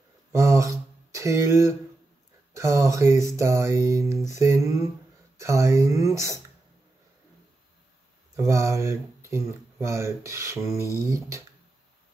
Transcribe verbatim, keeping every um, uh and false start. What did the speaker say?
Machtel Carsteinsen Kainz, Waldschmidt.